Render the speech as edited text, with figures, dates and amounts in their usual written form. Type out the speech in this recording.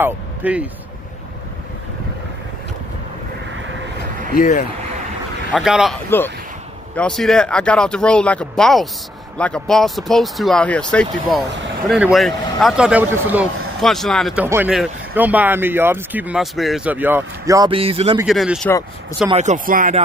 Out. Peace. Yeah. I got off, look. Y'all see that? I got off the road like a boss. Like a boss supposed to out here, safety boss. But anyway, I thought that was just a little punchline to throw in there. Don't mind me, y'all. I'm just keeping my spirits up, y'all. Y'all be easy. Let me get in this truck for somebody come flying down.